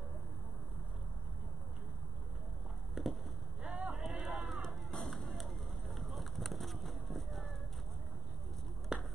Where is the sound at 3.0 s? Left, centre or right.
Centre.